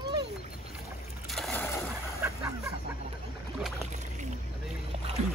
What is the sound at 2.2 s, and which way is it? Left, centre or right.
Chicken, centre.